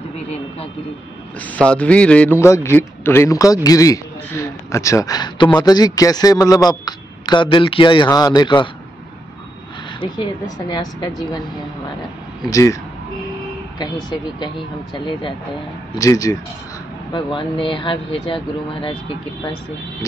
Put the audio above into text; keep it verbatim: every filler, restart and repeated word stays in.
रेणुका गिरी। साध्वी रेणुका रेणुका गिरी। अच्छा, तो माता जी कैसे मतलब आपका दिल किया यहाँ आने का? देखिए, ये तो संन्यास का जीवन है हमारा। जी। कहीं से भी कहीं हम चले जाते हैं। जी जी। भगवान ने यहाँ भेजा गुरु महाराज की कृपा से।